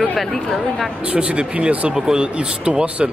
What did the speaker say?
Du ikke være ligeglad engang? Synes I, det er pinligt at sidde på gulvet i et stort center?